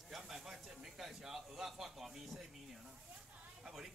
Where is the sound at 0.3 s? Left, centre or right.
Centre.